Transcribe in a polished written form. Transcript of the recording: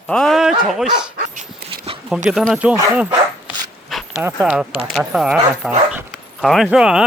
아, 저거 씨. 번개도 하나 줘. 어. 알았어, 알았어, 알았어, 알았어. 가만 있어.